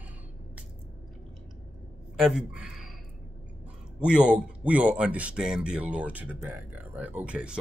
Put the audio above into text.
We all understand the allure to the bad guy, right? Okay, so.